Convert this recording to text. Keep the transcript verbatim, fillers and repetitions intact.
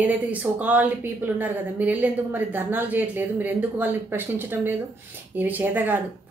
ఏదైతే ఈ so called people ఉన్నారు కదా, మీరు వెళ్ళి ఎందుకు మరి ధర్నాలు చేయట్లేదు? మీరు ఎందుకు వాళ్ళని ప్రశ్నించడం లేదు? ఇవి చేత కాదు.